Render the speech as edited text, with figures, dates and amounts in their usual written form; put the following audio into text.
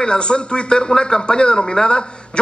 Y lanzó en Twitter una campaña denominada